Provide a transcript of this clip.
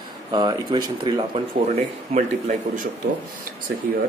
Equation थ्रीला आपण फोरने multiply करू शकतो. So here.